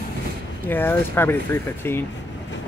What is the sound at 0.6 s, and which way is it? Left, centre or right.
Speech, centre.